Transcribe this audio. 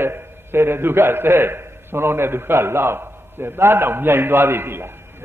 ဆဲတဲ့သူကဆဲဆွမ်းလောင်းတဲ့သူကလောင်းသားတောင်မြိုင်သွားပြီသိလား။